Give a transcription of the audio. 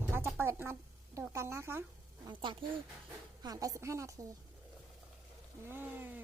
เราจะเปิดมาดูกันนะคะ หลังจากที่ ผ่านไป 15 นาที